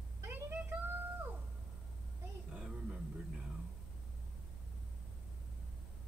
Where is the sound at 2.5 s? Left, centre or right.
Centre.